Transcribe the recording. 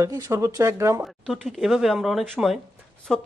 আর কি, সর্বোচ্চ 1 গ্রাম। তো ঠিক এভাবে আমরা অনেক সময়।